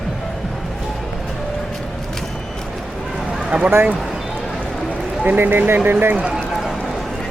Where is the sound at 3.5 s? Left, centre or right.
Right.